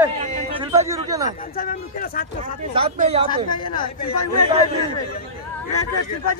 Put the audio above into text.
शिल्पा जी रुके ना, साथ में यहाँ पे। शिल्पा जी।